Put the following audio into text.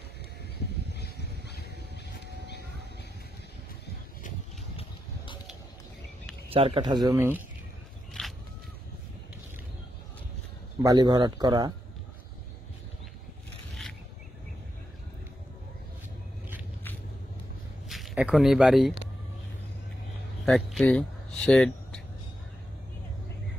4 কাঠা জমি বালি ভরাট করা। এখনই বাড়ি, ফ্যাক্টরি, শেড।